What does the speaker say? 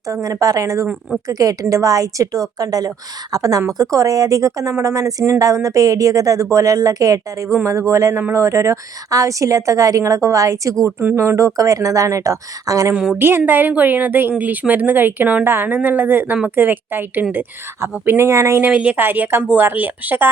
ഇങ്ങനെ പറയണതും ഒക്കെ കേട്ടിട്ടുണ്ട്, വായിച്ചിട്ടും ഒക്കെ ഉണ്ടല്ലോ. അപ്പോൾ നമുക്ക് കുറേ അധികമൊക്കെ നമ്മുടെ മനസ്സിനുണ്ടാവുന്ന പേടിയൊക്കെ അതുപോലെയുള്ള കേട്ടറിവും അതുപോലെ നമ്മൾ ഓരോരോ ആവശ്യമില്ലാത്ത കാര്യങ്ങളൊക്കെ വായിച്ച് കൂട്ടുന്നതുകൊണ്ടും ഒക്കെ വരുന്നതാണ് കേട്ടോ. അങ്ങനെ മുടി എന്തായാലും കൊഴിയണത് ഇംഗ്ലീഷ് മരുന്ന് കഴിക്കണോണ്ടാണെന്നുള്ളത് നമുക്ക് വ്യക്തമായിട്ടുണ്ട്. അപ്പോൾ പിന്നെ ഞാനതിനെ വലിയ കാര്യമാക്കാൻ പോകാറില്ല. പക്ഷേ.